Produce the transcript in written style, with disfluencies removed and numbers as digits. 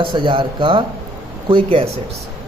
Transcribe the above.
10,000 का quick assets.